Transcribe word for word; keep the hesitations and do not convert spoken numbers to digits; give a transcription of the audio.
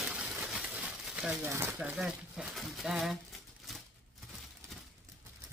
So yeah, so they're protected there.